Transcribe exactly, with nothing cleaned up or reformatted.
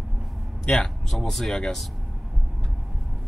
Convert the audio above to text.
Yeah, so we'll see, I guess.